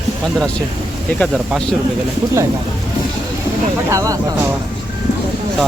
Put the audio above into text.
1500, 1500 रुपये गेला. कुठला आहे का? पठावा.